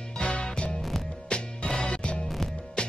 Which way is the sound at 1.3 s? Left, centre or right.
Left.